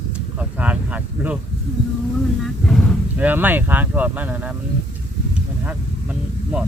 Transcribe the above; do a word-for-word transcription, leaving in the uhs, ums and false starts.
ข้าวสารขาดโล โอ้มันนัก เรือไม่ค้างชอบมันนะนะมัน มันฮักมันหมอด.